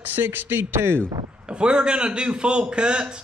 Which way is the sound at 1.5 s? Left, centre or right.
Right.